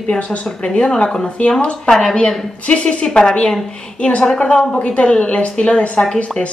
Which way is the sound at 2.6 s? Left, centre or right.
Left.